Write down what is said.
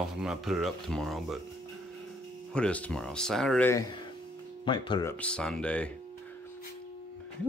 I'm gonna put it up tomorrow, but what is tomorrow? Saturday? Might put it up Sunday.